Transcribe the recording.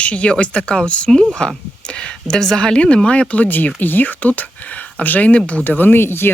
Ще є ось така ось смуга, де взагалі немає плодів, і їх тут вже й не буде. Вони є.